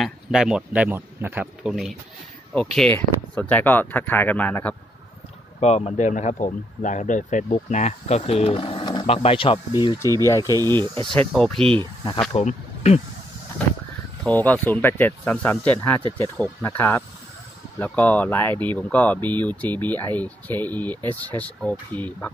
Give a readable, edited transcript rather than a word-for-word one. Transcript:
ได้หมดได้หมดนะครับพวกนี้ โอเค สนใจก็ทักทายกันมานะครับ ก็เหมือนเดิมนะครับผมลากันด้วย Facebook นะ ก็คือ Bug Bike Shop BUGBIKE SHOP นะครับผม โทรก็ 0873375776 นะครับ แล้วก็ Line ID ผมก็ BUGBIKESHOP บัก